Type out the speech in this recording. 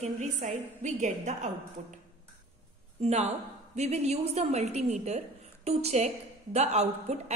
Secondary side, we get the output. Now we will use the multimeter to check the output.